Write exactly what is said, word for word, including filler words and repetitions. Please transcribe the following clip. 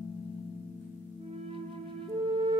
(no speech)